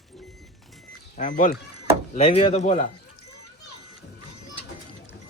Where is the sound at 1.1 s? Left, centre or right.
Left.